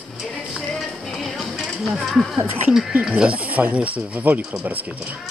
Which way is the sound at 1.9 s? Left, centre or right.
Centre.